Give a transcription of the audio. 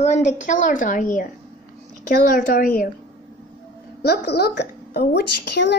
When the killers are here. The killers are here. Look, look, which killer?